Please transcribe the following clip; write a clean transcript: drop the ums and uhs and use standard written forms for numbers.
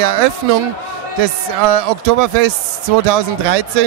Eröffnung des Oktoberfests 2013.